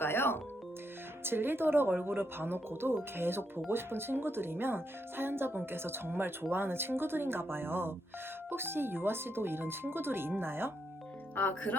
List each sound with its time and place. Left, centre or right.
0.0 s music: left
1.2 s speech: right
11.3 s speech: left